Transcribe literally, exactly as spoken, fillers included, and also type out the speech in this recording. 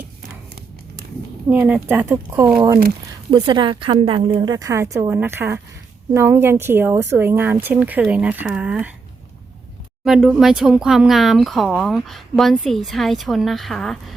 เนี่ยนะจ๊ะทุกคนบุษราคำด่างเหลืองราคาโจรนะคะ น้องยังเขียวสวยงามเช่นเคยนะคะ มาดูมาชมความงามของบอนสีชายชนนะคะ